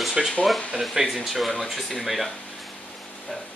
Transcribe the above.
A switchboard, and it feeds into an electricity meter.